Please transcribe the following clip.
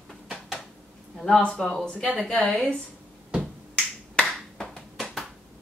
The last bar all together goes.